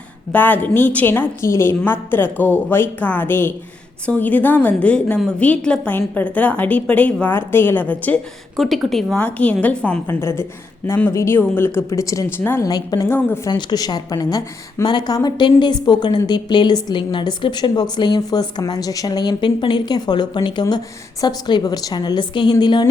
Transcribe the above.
Back நீச்சேனா கீழே, மத் ரக்கோ வைக்காதே. ஸோ இதுதான் வந்து நம்ம வீட்டில் பயன்படுத்துகிற அடிப்படை வார்த்தைகளை வச்சு குட்டி குட்டி வாக்கியங்கள் ஃபார்ம் பண்ணுறது. நம்ம வீடியோ உங்களுக்கு பிடிச்சிருந்துச்சுன்னா லைக் பண்ணுங்கள், உங்கள் ஃப்ரெண்ட்ஸ்க்கு ஷேர் பண்ணுங்கள். மறக்காமல் 10 days spoken Hindi playlist link நான் டிஸ்கிரிப்ஷன் பாக்ஸ்லையும் ஃபர்ஸ்ட் கமெண்ட் செக்ஷன்லையும் பின் பண்ணியிருக்கேன், ஃபாலோ பண்ணிக்கோங்க. Subscribe our channel லிஸ்கே Hindi learning.